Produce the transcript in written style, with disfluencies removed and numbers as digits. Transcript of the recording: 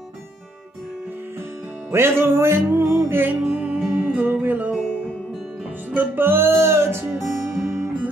With the wind in the willows, the birds in the